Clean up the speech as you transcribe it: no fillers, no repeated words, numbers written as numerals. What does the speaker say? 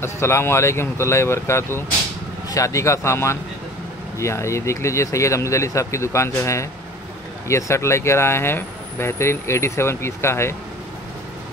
अस्सलाम वालेकुम रहमतुल्लाहि वबरकातुहू। शादी का सामान, जी हाँ, ये देख लीजिए, सैयद अमजद अली साहब की दुकान से है। ये सेट लेकर आए हैं, बेहतरीन 87 पीस का है।